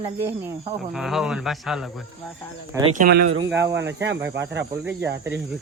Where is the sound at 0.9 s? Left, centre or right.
Centre.